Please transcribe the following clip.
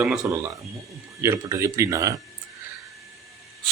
சொல்லலாம் ஏற்பட்டது. எப்படின்னா,